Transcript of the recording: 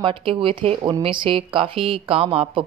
अटके हुए थे उनमें से काफ़ी काम आप।